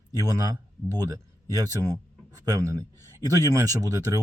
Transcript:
І вона буде. Я в цьому впевнений. І тоді менше буде тривог.